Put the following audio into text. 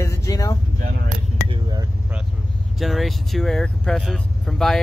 Is it, Gino? Generation 2 air compressors. Generation 2 air compressors from